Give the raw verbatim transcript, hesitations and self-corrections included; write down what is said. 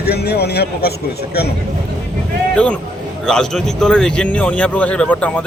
Agent নিয়ে অনীহা প্রকাশ করেছে কেন? দেখুন, রাজনৈতিক দলের এজেন্ট নিয়ে অনীহা প্রকাশের ব্যাপারটা আমাদের।